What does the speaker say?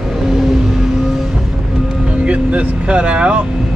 I'm getting this cut out.